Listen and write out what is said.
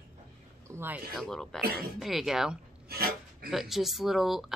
Light a little better. There you go. But just little